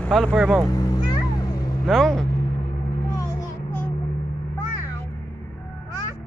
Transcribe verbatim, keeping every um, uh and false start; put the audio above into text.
Fala pro irmão. Não? Não?